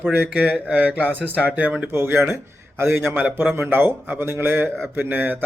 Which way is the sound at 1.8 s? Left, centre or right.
Right.